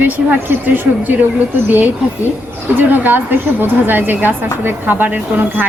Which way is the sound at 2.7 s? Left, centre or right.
Right.